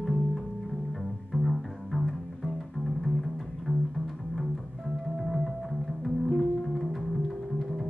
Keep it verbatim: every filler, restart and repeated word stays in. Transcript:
(no speech)